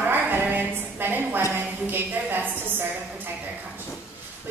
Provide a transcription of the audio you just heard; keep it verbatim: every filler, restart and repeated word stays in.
Our veterans, men and women who gave their best to serve and protect their country.